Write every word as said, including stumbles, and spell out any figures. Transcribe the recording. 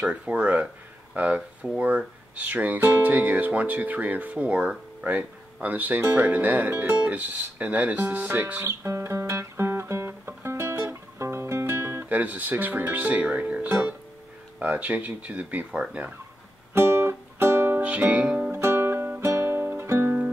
Sorry, four, uh, uh, four strings contiguous, one, two, three, and four, right, on the same fret, and that is and that is the six. That is the six for your C right here. So, uh, changing to the B part now. G.